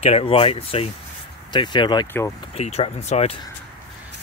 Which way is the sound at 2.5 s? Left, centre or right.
Left.